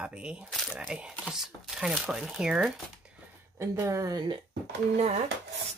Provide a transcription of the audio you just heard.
Hobby that I just kind of put in here. And then next,